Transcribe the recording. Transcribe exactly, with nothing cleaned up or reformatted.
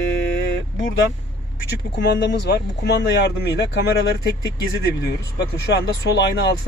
Buradan küçük bir kumandamız var. Bu kumanda yardımıyla kameraları tek tek gezebiliyoruz. Bakın şu anda sol ayna altına